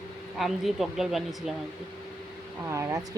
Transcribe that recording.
আম দিয়ে টক ডাল বানিয়েছিলাম আর কি। আর আজকে।